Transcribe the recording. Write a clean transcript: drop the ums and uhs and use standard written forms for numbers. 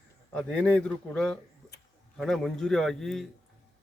ಅದೇನೇ ಇದ್ರೂ ಕೂಡ ಹಣ ಮಂಜೂರಿ ಆಗಿ.